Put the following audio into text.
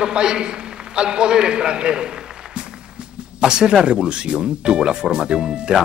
País al poder extranjero. Hacer la revolución tuvo la forma de un drama.